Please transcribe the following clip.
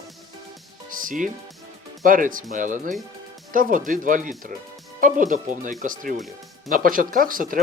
Сіль, перець мелений та води 2 літри або до повної кастрюлі. На початках все треба.